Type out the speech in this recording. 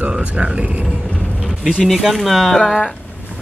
Betul sekali. Di sini kan.